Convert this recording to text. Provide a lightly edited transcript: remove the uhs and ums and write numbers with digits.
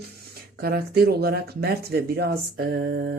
Karakter olarak mert ve biraz